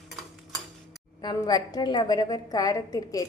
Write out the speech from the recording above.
நம் வற்றல் அவரவர் காரத்திற்கேற்ப.